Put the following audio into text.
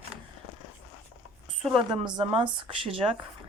Suladığımız zaman sıkışacak.